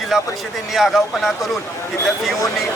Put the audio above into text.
जिल्हा परिषदेने आगाऊपणा करून तिथल्या सीओनी.